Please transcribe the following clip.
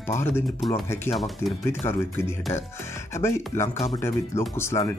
පහර දෙන්න පුළුවන් හැකියාවක් තියෙන ප්‍රතිකරුවෙක් විදිහට. හැබැයි ලංකාවට ඇවිත් ලෝක කුසලානෙට.